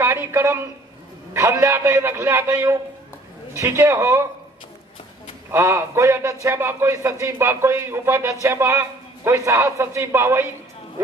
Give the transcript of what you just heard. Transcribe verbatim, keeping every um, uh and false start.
कार्यक्रम धरल्या रखल्या यो ठीके हो। आ, कोई अध्यक्ष बा, कोई सचिव बा, कोई उपाध्यक्ष बा, कोई सह सचिव बा, वही।